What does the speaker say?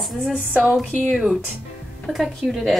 This is so cute. Look how cute it